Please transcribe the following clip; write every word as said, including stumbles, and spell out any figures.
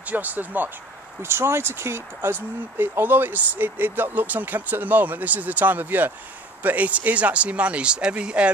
Just as much. We try to keep as, it, although it's, it, it looks unkempt at the moment, this is the time of year, but it is actually managed. Every area.